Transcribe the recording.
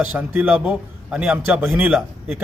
शांती लाभो आणि आमच्या बहिणीला एका.